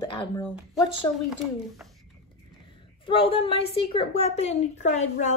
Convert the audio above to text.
The Admiral. What shall we do? Throw them my secret weapon, cried